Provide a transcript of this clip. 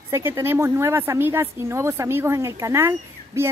Sé que tenemos nuevas amigas y nuevos amigos en el canal.